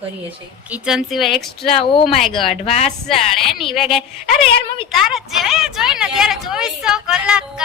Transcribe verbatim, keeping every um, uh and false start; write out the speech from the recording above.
કરીએ છીએ. કિચન સિવાય extra, O my God, વાસણ એની વેગે. અરે યાર મમ્મી, તારા જ છે જોઈ ને ત્યારે ચોવીસો કલાક.